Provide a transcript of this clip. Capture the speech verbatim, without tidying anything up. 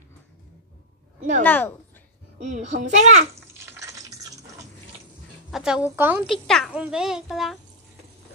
No。 No。嗯，紅色啦。我就會講啲答案俾你噶啦。